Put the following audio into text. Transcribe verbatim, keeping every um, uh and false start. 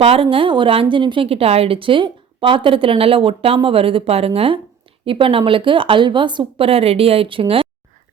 பாருங்கள், ஒரு அஞ்சு நிமிஷம் கிட்ட ஆயிடுச்சு. பாத்திரத்தில் நல்லா ஒட்டாமல் வருது பாருங்கள். இப்போ நம்மளுக்கு அல்வா சூப்பராக ரெடி ஆயிடுச்சுங்க.